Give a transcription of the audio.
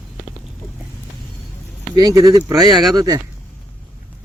ಬೆಂಕಿ ಎದ್ದೈತಿ, ಫ್ರೈ ಆಗತೈತೆ.